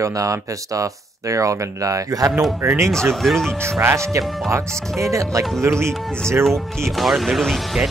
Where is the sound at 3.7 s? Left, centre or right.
Right.